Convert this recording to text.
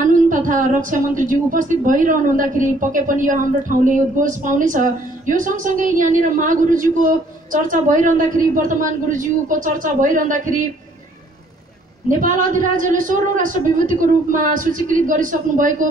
कानुन तथा रक्षा मन्त्रीज्यू उपस्थित भइरहनु हुँदाखेरि पक्कै पनि यो हाम्रो ठाउँले उद्घोष पाउनेछ। यो सँगसँगै यहाँनिर महागुरुज्यूको चर्चा भइरहँदाखेरि, वर्तमान गुरुज्यूको चर्चा भइरहँदाखेरि नेपाल अधिराज्यले 16 राष्ट्र विभूतिको रूपमा सूचीकृत गरिसक्नु भएको।